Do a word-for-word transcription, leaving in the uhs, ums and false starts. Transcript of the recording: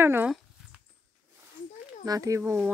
Don't know. Not even one.